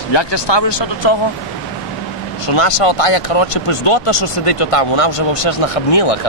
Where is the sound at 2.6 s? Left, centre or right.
Left.